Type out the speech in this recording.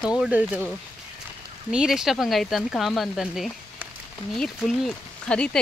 ತೋಡುದು ನೀರು ಎಷ್ಟಪ್ಪಂಗಾಯ್ತು ಅಂತ ಕಾಮನ್ ಬಂದೆ. ನೀರು ಫುಲ್ ಹರಿತಾ.